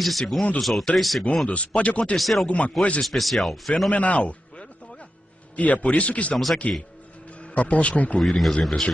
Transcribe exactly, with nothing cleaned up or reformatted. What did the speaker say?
Segundos ou três segundos, pode acontecer alguma coisa especial, fenomenal. E é por isso que estamos aqui. Após concluírem as investigações,